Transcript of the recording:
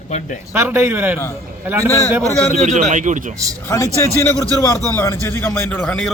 Per day 20,000 രൂപ. അല്ലാണ്ട് വെറുതെ പിന്നെ ഒരു കാര്യം ചോദിച്ചോട്ടെ? മൈക്ക് പിടിച്ചോ. ഹണി ചേച്ചീനെ കുറിച്ചൊരു വാർത്ത തന്നല്ലോ. ഹണി ചേച്ചി കംപ്ലൈന്റ്, ഹണി.